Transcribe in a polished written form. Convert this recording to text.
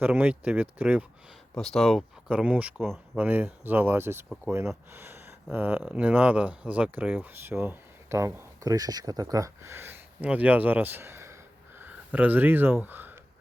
Кормить, ти відкрив, поставив кормушку, вони залазять спокійно. Не треба, закрив, все, там кришечка така. От я зараз розрізав.